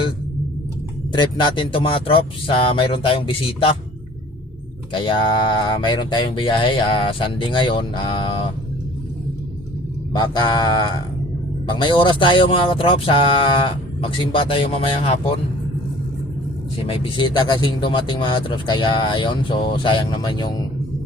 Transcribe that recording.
Trip natin to, mga trops, mayroon tayong bisita. Kaya mayroon tayong biyahe, Sunday ngayon. Baka pag may oras tayo, mga katrops, magsimba tayo mamayang hapon. Kasi may bisita kasing dumating, mga trops, kaya ayon, so sayang naman yung